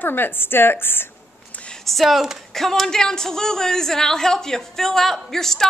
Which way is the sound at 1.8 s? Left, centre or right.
Centre.